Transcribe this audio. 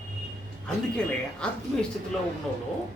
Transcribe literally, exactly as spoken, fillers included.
అందుకనే ఆత్మీయ స్థితిలో ఉన్నోళ్ళు.